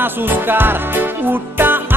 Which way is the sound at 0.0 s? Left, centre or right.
Right.